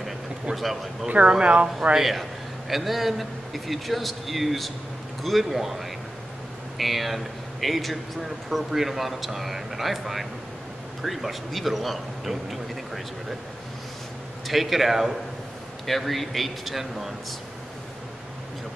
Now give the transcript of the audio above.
it that pours out like motor oil. Caramel, right. Yeah. And then if you just use good wine and age it for an appropriate amount of time, and I find pretty much leave it alone, don't do anything crazy with it. Take it out every 8 to 10 months, you know,